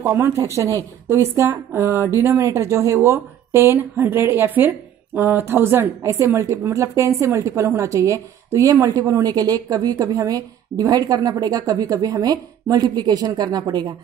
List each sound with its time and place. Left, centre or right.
0.0 s a woman's voice: right